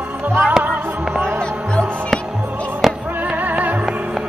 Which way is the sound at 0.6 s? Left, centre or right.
Right.